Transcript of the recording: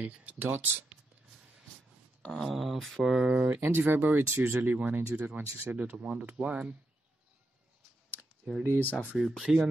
Dot. For NGFiber, it's usually 192.168.1.1. Here it is. After you click on